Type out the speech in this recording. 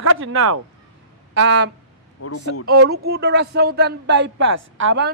Kati now Oluguudo. Oluguudo lwa Southern Bypass abantu.